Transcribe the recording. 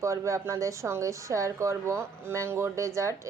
পর্বে আপনাদের সঙ্গে শেয়ার করব ম্যাঙ্গো ডেজার্ট।